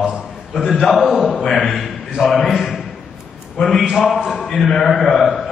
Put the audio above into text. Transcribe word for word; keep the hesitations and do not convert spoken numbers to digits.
But the double whammy is automation. When we talked in America